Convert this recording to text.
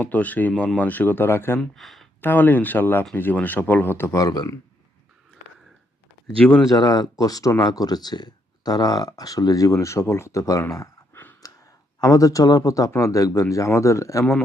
মতো সেই মন মানসিকতা রাখেন, তাহলে ইনশাল্লাহ আপনি জীবনে সফল হতে পারবেন। জীবনে যারা কষ্ট না করেছে তারা আসলে জীবনে সফল হতে পারে না। আমাদের চলার পথে আপনারা দেখবেন যে আমাদের এমন